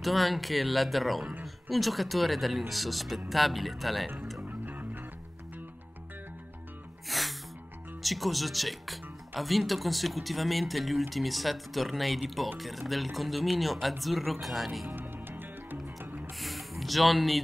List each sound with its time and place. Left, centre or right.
0.0 s speech: centre
4.4 s music: right
7.1 s music: centre
8.0 s speech: centre
15.0 s music: right
16.3 s a sound: centre